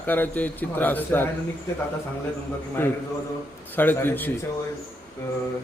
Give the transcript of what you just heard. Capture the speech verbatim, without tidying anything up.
आकाराचे चित्र असतात. जशें हांवें निकतेच आतां सांगलें तुमकां की म्हाजे जवळ जवळ साडेतीनशे. साडेतीनशे वयर. अ,